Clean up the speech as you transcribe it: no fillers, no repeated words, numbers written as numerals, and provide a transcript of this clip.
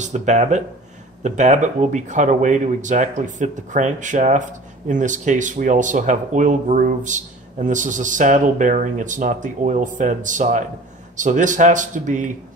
The babbet. The babbet will be cut away to exactly fit the crankshaft. In this case, we also have oil grooves, and this is a saddle bearing. It's not the oil-fed side. So this has to be